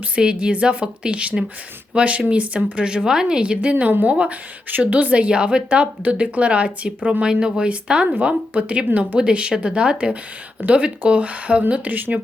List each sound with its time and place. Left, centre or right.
0.2 s a woman's voice: right
2.8 s a woman's voice: centre
4.8 s speech: right
5.1 s a woman's voice: right
6.0 s a woman's voice: right
8.9 s speech: right
9.1 s a woman's voice: right
10.6 s speech: right
11.9 s speech: right